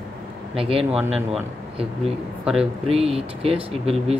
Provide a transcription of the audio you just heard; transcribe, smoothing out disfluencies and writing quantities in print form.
And again 1 and 1. For every each case it will be